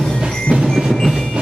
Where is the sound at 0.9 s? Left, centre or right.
Centre.